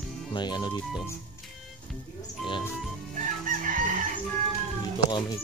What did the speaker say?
May ano dito. Ayan. Dito kami.